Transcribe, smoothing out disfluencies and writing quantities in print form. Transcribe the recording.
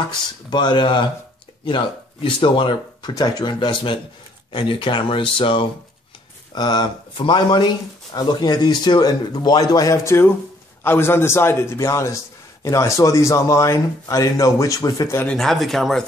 But you know, you still want to protect your investment and your cameras. So for my money, I'm looking at these two, and why do I have two? I was undecided, to be honest. You know, I saw these online. I didn't know which would fit. I didn't have the camera.